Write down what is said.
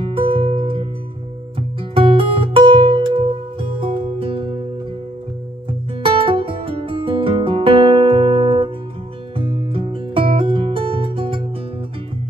(no speech)